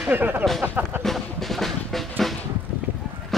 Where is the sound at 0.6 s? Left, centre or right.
Right.